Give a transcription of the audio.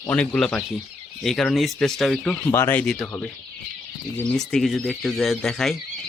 অনেকগুলো পাখি, এই কারণে স্পেসটাও একটু বাড়াই দিতে হবে। এই যে নিচ থেকে যদি একটু দেখাই।